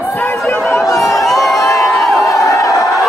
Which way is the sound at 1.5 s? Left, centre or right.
Left.